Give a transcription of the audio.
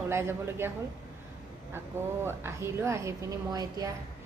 ওলাই যাবলগীয়া হ'ল। আকৌ আহিলোঁ, আহি পিনি মই এতিয়া।